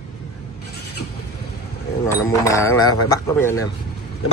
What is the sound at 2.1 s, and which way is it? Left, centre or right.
Speech, centre.